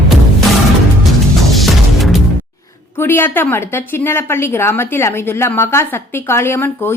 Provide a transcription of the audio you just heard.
குடியாத்தம் அடுத்த சின்னலப்பள்ளி கிராமத்தில் அமைந்துள்ள மகா சக்தி காளியம்மன் கோயில்.